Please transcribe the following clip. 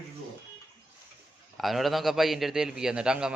അവനോട് നമുക്ക് പയ്യന്റെ അടുത്ത് ഏൽപ്പിക്കാം. എന്നിട്ട്.